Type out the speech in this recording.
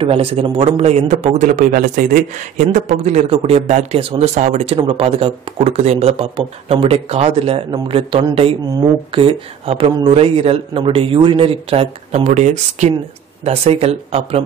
வேலை செய்யுது, நம்ம உடம்புல எந்த பகுதியில் போய் வேலை செய்யுது, எந்த பகுதியில் இருக்கக்கூடிய பாக்டீரியாஸ் வந்து சாவடிச்சு நம்மளை பாதுகாப்பு கொடுக்குது என்பதை பார்ப்போம். நம்மளுடைய காதில், நம்மளுடைய தொண்டை, மூக்கு, அப்புறம் நுரையீரல், நம்மளுடைய யூரினரி ட்ராக், நம்மளுடைய ஸ்கின், தசைகள், அப்புறம்